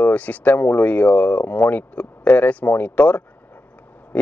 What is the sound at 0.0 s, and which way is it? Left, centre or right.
Speech, left.